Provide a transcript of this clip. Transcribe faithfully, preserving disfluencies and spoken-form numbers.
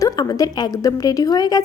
আমাদের একদম রেডি হয়ে গেছে।